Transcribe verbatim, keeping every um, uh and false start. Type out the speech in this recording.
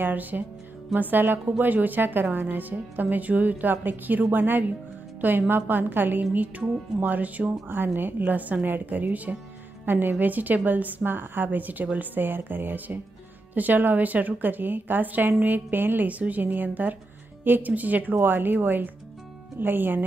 છે. મસાલા ખૂબ જ ઓછા કરવાના છે. તમે જોયું તો આપણે ખીરું બનાવ્યું તો એમાં પણ ખાલી મીઠું, મરચું અને લસણ એડ કર્યું છે અને વેજીટેબલ્સમાં આ વેજીટેબલ્સ તૈયાર કર્યા છે. તો ચલો હવે શરૂ કરીએ. કાસ્ટ આયર્નનું એક પેન લઈશું, જેની અંદર એક ચમચી જેટલું ઓલિવ ઓઇલ લઈ અને